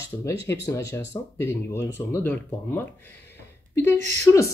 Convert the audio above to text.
Açtım 5. Hepsini açarsam dediğim gibi oyun sonunda 4 puan var. Bir de şurası.